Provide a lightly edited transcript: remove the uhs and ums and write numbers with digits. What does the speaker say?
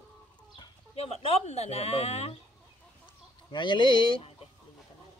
យកមកដុំទៅណា ងាញ់លី។